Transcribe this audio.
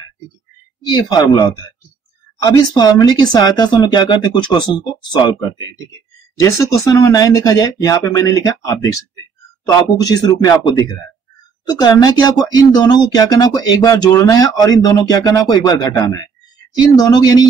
ठीक है, ये फार्मूला होता है। अब इस फार्मूले की सहायता से हम लोग क्या करते हैं, कुछ क्वेश्चन को सॉल्व करते हैं। ठीक है, जैसे क्वेश्चन नंबर 9 देखा जाए, यहाँ पे मैंने लिखा, आप देख सकते हैं, तो आपको कुछ इस रूप में आपको दिख रहा है। तो करना है कि आपको इन दोनों को क्या करना है, आपको एक बार जोड़ना है और इन दोनों क्या करना है, आपको एक बार घटाना है। इन दोनों को यानी।